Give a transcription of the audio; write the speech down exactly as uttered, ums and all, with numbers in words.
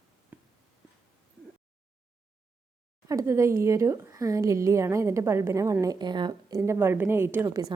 അടുത്തത് ഈ ഒരു ലില്ലിയാണ്. ഇതിന്റെ ബൾബിന് വൺ ഇതിന്റെ ബൾബിന് എയ്റ്റി റുപ്പീസാണ്.